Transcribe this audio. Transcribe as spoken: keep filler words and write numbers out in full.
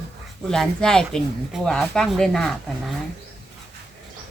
ผู้หลานชายเป็นผู้ว่าฟังได้นาพะนะ